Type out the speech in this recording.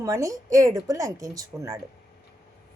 ఏడుపు లంకించుకున్నాడు.